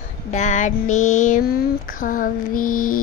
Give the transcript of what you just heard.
Dad name Kavi.